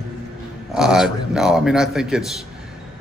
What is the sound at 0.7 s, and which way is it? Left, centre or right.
A man's voice, centre.